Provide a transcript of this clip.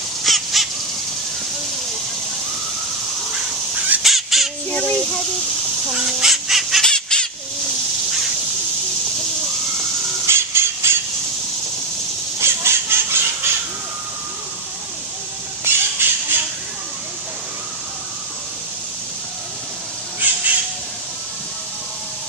Cherry-headed conure.